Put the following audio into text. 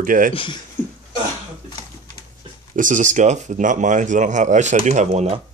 Gay. This is a scuff. It's not mine because I don't have. Actually, I do have one now.